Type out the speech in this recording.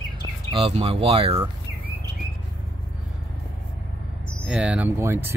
of my wire, and I'm going to